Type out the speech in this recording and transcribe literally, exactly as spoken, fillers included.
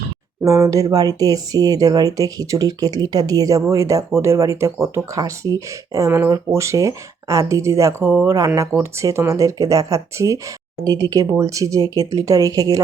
ননদের বাড়িতে এসেছি, এদের বাড়িতে খিচুড়ির কেতলিটা দিয়ে যাব। এই দেখো ওদের বাড়িতে কত খাসি মানে পোষে। আর দিদি দেখো রান্না করছে, তোমাদেরকে দেখাচ্ছি। দিদিকে বলছি যে কেতলিটা রেখে গেলাম।